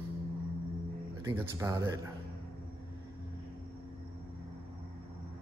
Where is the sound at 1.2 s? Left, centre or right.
Centre.